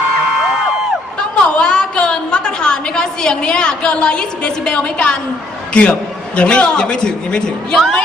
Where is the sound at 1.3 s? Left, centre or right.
Centre.